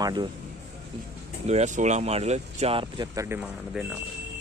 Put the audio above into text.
Model 2016 model, 475 demand دے نال۔